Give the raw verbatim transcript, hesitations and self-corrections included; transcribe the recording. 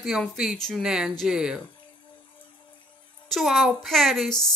They gonna feed you now in jail? Two old patties.